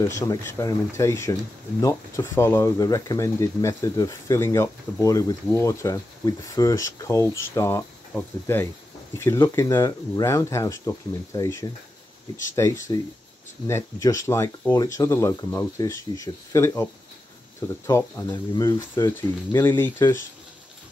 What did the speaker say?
Some experimentation not to follow the recommended method of filling up the boiler with water with the first cold start of the day. If you look in the Roundhouse documentation, it states that net, just like all its other locomotives, you should fill it up to the top and then remove 30 milliliters.